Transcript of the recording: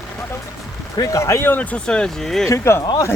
그러니까 아이언을 쳤어야지. 그러니까.